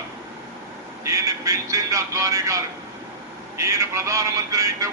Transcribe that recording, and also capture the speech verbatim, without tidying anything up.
ఈయన పెంచింది అద్వానీ గారు. ఈయన ప్రధానమంత్రి అయితే.